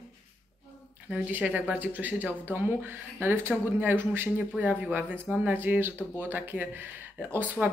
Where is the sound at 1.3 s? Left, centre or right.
Right.